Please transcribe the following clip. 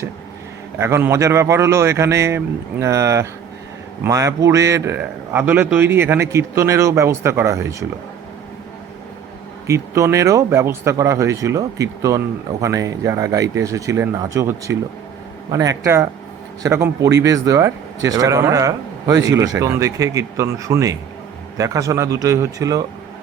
এখন মজার ব্যাপার হলো এখানে মায়াপুরের আদলে তৈরি এখানে কীর্তনেরও ব্যবস্থা করা হয়েছিল। কীর্তনেরও ব্যবস্থা করা হয়েছিল। কীর্তন ওখানে যারা গাইতে এসেছিলেন, নাচও হচ্ছিল। মানে একটা সেরকম পরিবেশ দেওয়ার চেষ্টা করা হয়েছিল। কীর্তন দেখে, কীর্তন শুনে, দেখাশোনা দুটোই হচ্ছিল।